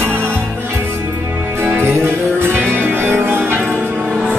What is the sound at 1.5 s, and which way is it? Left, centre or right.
Music, right.